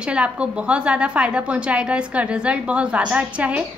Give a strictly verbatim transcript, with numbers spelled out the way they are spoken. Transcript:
आपको बहुत ज़्यादा फ़ायदा पहुंचाएगा, इसका रिज़ल्ट बहुत ज़्यादा अच्छा है।